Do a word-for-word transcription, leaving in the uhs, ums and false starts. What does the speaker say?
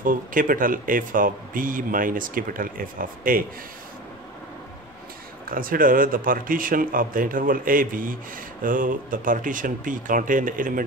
Capital F of B minus capital F of A. Consider the partition of the interval A B. Uh, the partition P contain the element.